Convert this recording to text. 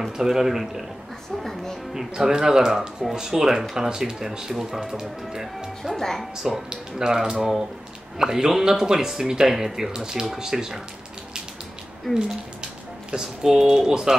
も食べられるんだよね。あ、そうだね。うん、食べながらこう将来の話みたいなのしていこうかなと思ってて。将来？そう。だからなんかいろんなとこに住みたいねっていう話よくしてるじゃん。うん。でそこをさ。